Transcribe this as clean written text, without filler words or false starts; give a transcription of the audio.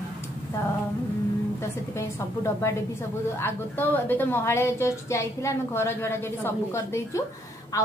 ତ ସେଥିପାଇଁ ସବୁ ଡବା ଡବି ସବୁ ଆଗରୁ ତ, ଏବେ ତ ମହାଳୟା ଜଷ୍ଟ ଯାଇଥିଲା, ଆମେ ଘର ଝଡ଼ାଝଡ଼ି ସବୁ କରିଦେଇଛୁ। ଆଉ।